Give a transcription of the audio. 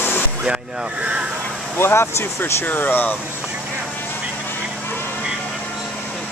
Yeah, I know. We'll have to for sure.